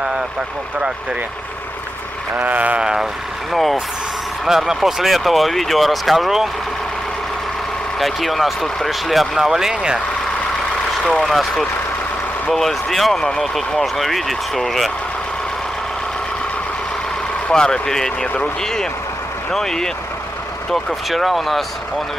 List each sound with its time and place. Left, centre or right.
2.4 s a sound: right
2.8 s speech: centre
4.5 s speech: centre
8.0 s speech: centre
11.0 s speech: centre
17.5 s speech: centre